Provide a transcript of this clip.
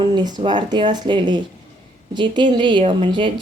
निस्वार्थी असलेले. जितेंद्रिय म्हणजे.